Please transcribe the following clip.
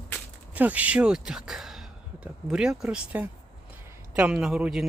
Так що отак. Отак буряк росте. Там на городі.